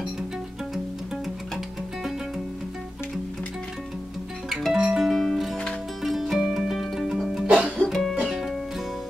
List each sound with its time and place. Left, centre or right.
4.5 s music: centre
7.6 s music: centre
7.9 s music: centre